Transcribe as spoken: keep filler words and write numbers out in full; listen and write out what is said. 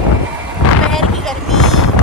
दोपहर की गर्मी।